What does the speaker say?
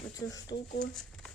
Оцю штуку.